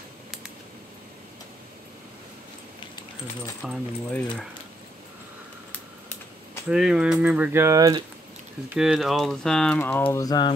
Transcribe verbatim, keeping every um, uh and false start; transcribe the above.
Because I'll find them later. But anyway, remember, God is good all the time, all the time.